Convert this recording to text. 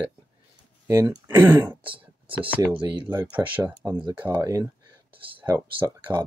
In to seal the low pressure under the car in, to help suck the car.